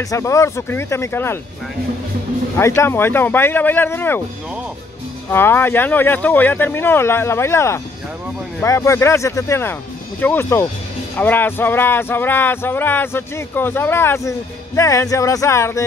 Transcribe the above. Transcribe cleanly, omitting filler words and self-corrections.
El Salvador, suscríbete a mi canal. Ahí estamos, ahí estamos. ¿Vas a ir a bailar de nuevo? No. Ah, ya no, ya estuvo, ya terminó la bailada. Vaya pues, gracias, Tatiana. Mucho gusto. Abrazo, abrazo, abrazo, abrazo, chicos, abrazo. Déjense abrazar.